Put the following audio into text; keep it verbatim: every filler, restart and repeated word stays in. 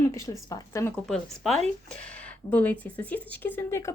Ми пішли в Спар. Це ми купили в Спарі. Були ці сосісочки з індика.